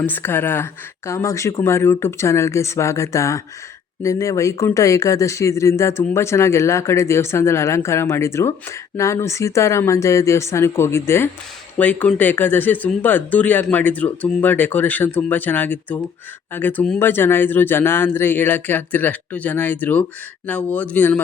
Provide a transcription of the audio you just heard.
ನಮಸ್ಕಾರ, ಕಾಮಾಕ್ಷಿ ಕುಮಾರ್ ಯೂಟ್ಯೂಬ್ ಚಾನಲ್ಗೆ ಸ್ವಾಗತ. ನಿನ್ನೆ ವೈಕುಂಠ ಏಕಾದಶಿ ಇದರಿಂದ ತುಂಬ ಚೆನ್ನಾಗಿ ಎಲ್ಲ ಕಡೆ ದೇವಸ್ಥಾನದಲ್ಲಿ ಅಲಂಕಾರ ಮಾಡಿದರು. ನಾನು ಸೀತಾರಾಮಾಂಜನೇಯ ದೇವಸ್ಥಾನಕ್ಕೆ ಹೋಗಿದ್ದೆ. ವೈಕುಂಠ ಏಕಾದಶಿ ತುಂಬ ಅದ್ಧೂರಿಯಾಗಿ ಮಾಡಿದರು. ತುಂಬ ಡೆಕೋರೇಷನ್ ತುಂಬ ಚೆನ್ನಾಗಿತ್ತು. ಹಾಗೆ ತುಂಬ ಜನ ಇದ್ದರು. ಜನ ಅಂದರೆ ಹೇಳೋಕ್ಕೆ ಆಗ್ತಿಲ್ಲ, ಅಷ್ಟು ಜನ ಇದ್ದರು. ನಾವು ಹೋದ್ವಿ. ನನ್ನ.